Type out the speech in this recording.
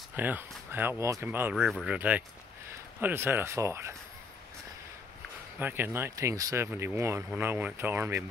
Yeah, out walking by the river today, I just had a thought. Back in 1971, when I went to Army